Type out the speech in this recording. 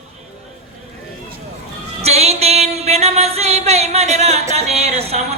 যেই দিন বেনামাজি বেঈমানেরা তাদের সামনে।